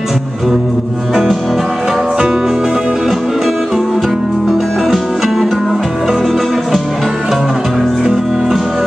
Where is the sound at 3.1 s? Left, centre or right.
Centre.